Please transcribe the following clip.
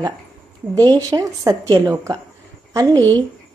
ದೇಶ ಸತ್ಯಲೋಕ. ಅಲ್ಲಿ.